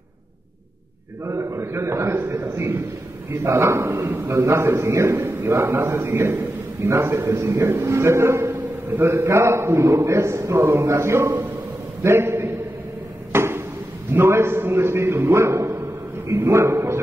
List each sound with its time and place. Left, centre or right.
1.2 s a man's voice: right
12.0 s a sound: right
14.1 s a man's voice: right